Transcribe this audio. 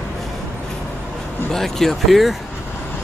Back you up here.